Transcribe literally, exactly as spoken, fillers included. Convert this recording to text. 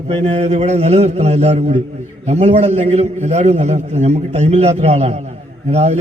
പിന്നെ ഇതിവിടെ നിലനിർത്തണം എല്ലാവരും കൂടി. നമ്മളിവിടെ അല്ലെങ്കിലും എല്ലാവരും നിലനിർത്തണം. നമുക്ക് ടൈമില്ലാത്ത ഒരാളാണ് രാവിലെ.